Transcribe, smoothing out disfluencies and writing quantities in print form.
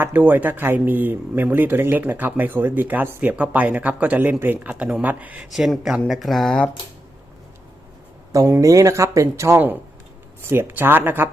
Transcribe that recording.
ด้วยถ้าใครมี memory ตัวเล็กๆนะครับ micro SD card เสียบเข้าไปนะครับ ก็จะเล่นเพลงอัตโนมัติเช่นกันนะครับ ตรงนี้นะครับเป็นช่อง เสียบชาร์จนะครับ